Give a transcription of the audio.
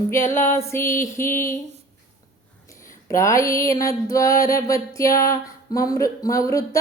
వ్యలాసీః. ప్రాయేణ ద్వారవత్యా మవృత.